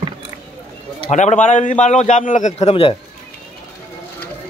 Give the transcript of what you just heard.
फटाफट मारा, जल्दी मार लो, जाम ना लगे, खत्म हो जाए।